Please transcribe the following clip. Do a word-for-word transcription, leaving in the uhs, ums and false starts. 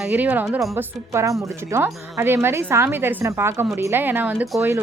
கிரிவலம் வந்து ரொம்ப சூப்பராக முடிச்சிட்டோம். அதே மாதிரி சாமி தரிசனம் பார்க்க முடியல, ஏன்னா வந்து கோயில்.